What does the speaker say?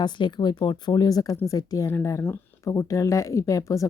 ക്ലാസ്സിലേക്ക് പോയി പോർട്ട്ഫോളിയോസൊക്കെ ഒന്ന് സെറ്റ് ചെയ്യാനുണ്ടായിരുന്നു. അപ്പോൾ കുട്ടികളുടെ ഈ പേപ്പേഴ്സൊക്കെ.